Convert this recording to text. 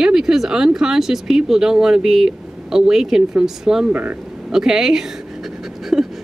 Yeah, because unconscious people don't want to be awakened from slumber, okay?